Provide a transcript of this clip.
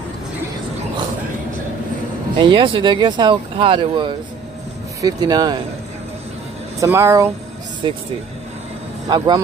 And yesterday, guess how hot it was? 59. Tomorrow, 60. My grandma.